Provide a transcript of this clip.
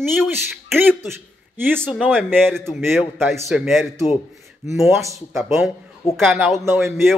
Mil inscritos. Isso não é mérito meu, tá? Isso é mérito nosso, tá bom? O canal não é meu.